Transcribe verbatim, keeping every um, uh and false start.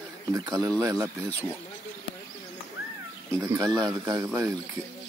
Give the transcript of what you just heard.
இந்த கல்லெல்லாம் எல்லாம் பேசுவோம். இந்த கல் அதுக்காக தான் இருக்கு.